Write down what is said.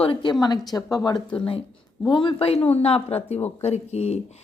కొరకే మనకు చెప్పబడుతున్నాయి. భూమిపైన ఉన్న ప్రతి ఒక్కరికి.